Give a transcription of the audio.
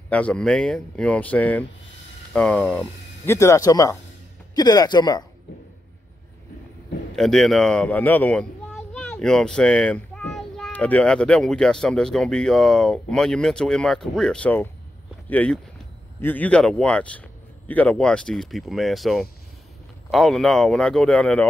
As a man, you know what I'm saying? Get that out your mouth. Get that out your mouth. And then another one, you know what I'm saying? And then after that one, we got something that's going to be monumental in my career. So, yeah, you got to watch. You got to watch these people, man. So, all in all, when I go down there to